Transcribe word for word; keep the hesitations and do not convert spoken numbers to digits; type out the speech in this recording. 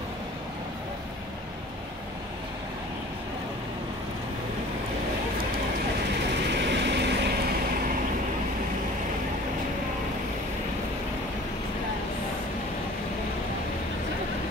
(no speech)